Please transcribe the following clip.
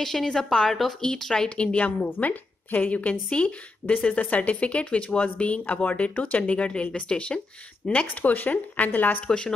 Is a part of Eat Right India movement. Here you can see this is the certificate which was being awarded to Chandigarh railway station. Next question and the last question.